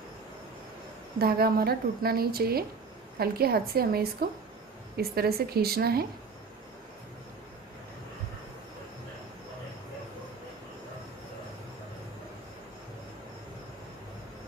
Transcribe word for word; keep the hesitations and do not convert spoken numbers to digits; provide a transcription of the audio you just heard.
धागा हमारा टूटना नहीं चाहिए। हल्के हाथ से हमें इसको इस तरह से खींचना है।